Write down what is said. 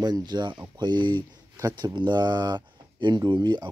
Manja, akwai katib na indomie.